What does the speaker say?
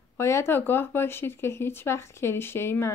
باید آگاه باشید که هیچ وقت کلیشه‌ای.